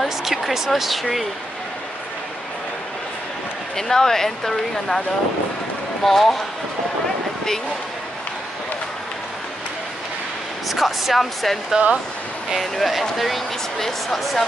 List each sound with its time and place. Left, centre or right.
0.2 s speech: centre
3.7 s speech: centre
6.0 s speech: centre
10.7 s speech: centre
11.7 s speech: right
12.7 s speech: centre